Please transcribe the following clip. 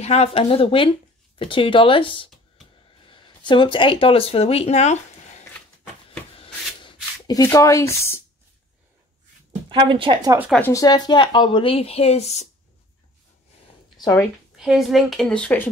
Have another win for $2. So we're up to $8 for the week now. If you guys haven't checked out Scratchinsurf yet, I will leave his link in the description.